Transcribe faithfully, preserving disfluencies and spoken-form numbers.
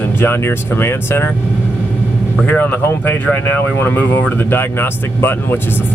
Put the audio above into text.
In John Deere's Command Center. We're here on the home page right now. We want to move over to the diagnostic button, which is the